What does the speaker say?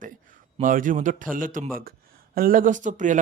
मग अर्जुन म्हणतो, ठरलं तर मग. आणि लगेच तो प्रियाला.